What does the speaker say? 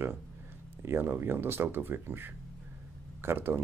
Janowi. On dostał to w jakimś kartonie.